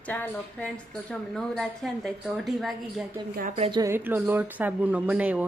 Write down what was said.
ચાલો ફ્રેન્ડ્સ, તો જો અમે નવરા થયા ને તો 2:30 વાગી ગયા, કેમ કે આપણે જો એટલો લોટ સાબુનો બનાવ્યો.